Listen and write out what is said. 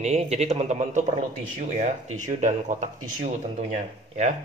Jadi teman-teman tuh perlu tisu ya, tisu dan kotak tisu tentunya ya.